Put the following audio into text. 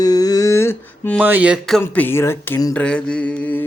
மயக்கம் பிறக்கின்றது.